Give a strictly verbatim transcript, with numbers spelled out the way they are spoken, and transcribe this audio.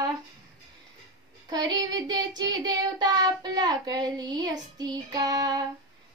खरी विद्येची देवता आपला कळली असती का?